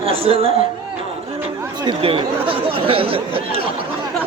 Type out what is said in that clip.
असं ना.